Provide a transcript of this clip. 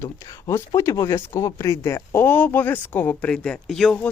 Господь обов'язково прийде, обов'язково прийде. Його.